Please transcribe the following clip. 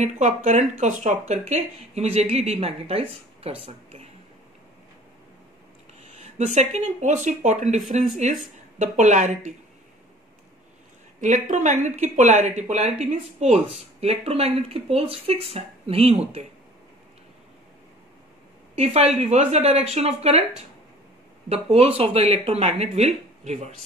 को आप करंट को स्टॉप करके इमीडिएटली डीमैग्नेटाइज कर सकते हैं। The second most important difference is the polarity. Electromagnet की polarity, polarity means poles, electromagnet की पोल्स फिक्स है, नहीं होते। If I reverse the direction of current, the poles of the electromagnet will reverse.